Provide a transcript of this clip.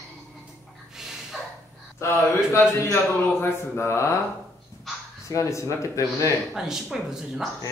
자, 여기까지 하도록 하겠습니다. 시간이 지났기 때문에. 아니, 10분이 벌써 지나?